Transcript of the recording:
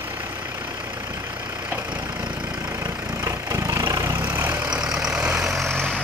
(no speech)